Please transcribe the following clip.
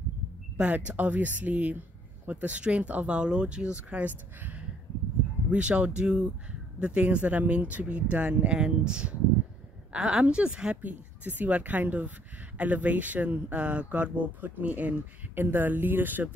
But obviously, with the strength of our Lord Jesus Christ, we shall do the things that are meant to be done. And I'm just happy to see what kind of elevation God will put me in the leadership.